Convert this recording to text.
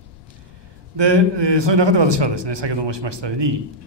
で、そういう中で私はですね、先ほど申しましたように、